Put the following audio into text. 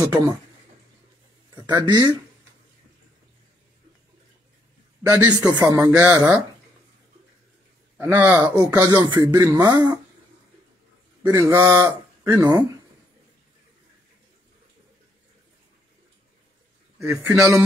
Sɔtɔma. C'est-à-dire, Dadis to fa mangɛya ra, a naxa occasion fi birin ma, birin xa, you know, et finalement.